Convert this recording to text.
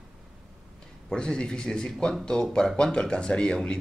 Por eso es difícil decir para cuánto alcanzaría un litro.